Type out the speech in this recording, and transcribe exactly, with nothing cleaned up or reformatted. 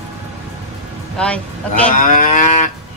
Rồi, ok. Đó.